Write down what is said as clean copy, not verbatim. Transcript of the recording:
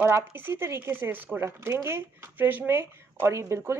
और आप इसी तरीके से इसको रख देंगे फ्रिज में और ये बिल्कुल।